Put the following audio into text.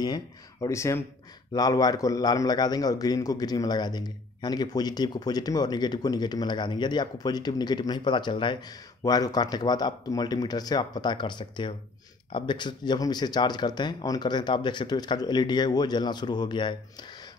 हैं और इसे हम लाल वायर को लाल में लगा देंगे और ग्रीन को ग्रीन में लगा देंगे, यानी कि पॉजिटिव को पॉजिटिव में और निगेटिव को निगेटिव में लगा देंगे। यदि आपको पॉजिटिव निगेटिव नहीं पता चल रहा है वायर को काटने के बाद, आप तो मल्टीमीटर से आप पता कर सकते हो। आप देख सकते हो जब हम इसे चार्ज करते हैं, ऑन करते हैं, तो आप देख सकते हो इसका जो LED है वो जलना शुरू हो गया है।